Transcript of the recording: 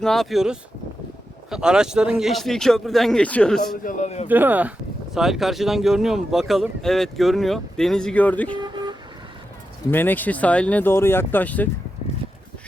Ne yapıyoruz? Araçların geçtiği köprüden geçiyoruz. Değil mi? Sahil karşıdan görünüyor mu? Bakalım. Evet, görünüyor. Denizi gördük. Menekşe sahiline doğru yaklaştık.